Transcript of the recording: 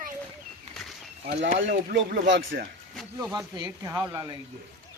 આ લાલ ને ઉપલો ઉપલો ભાગ છે. ઉપલો ભાગ છે, હેઠે હાવ લાલ આવી ગયો.